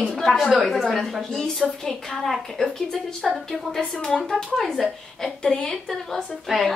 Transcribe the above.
Parte 2, a Esperança parte 2. Isso, eu fiquei, caraca, eu fiquei desacreditada, porque acontece muita coisa. É treta, negócio, eu fiquei,